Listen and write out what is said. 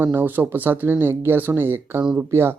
950થી લઈને 1191 રૂપિયા.